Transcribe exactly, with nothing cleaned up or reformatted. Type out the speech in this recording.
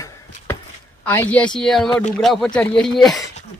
આવી ગયા છીએ અને ડુંગરા ઉપર ચડીએ છીએ.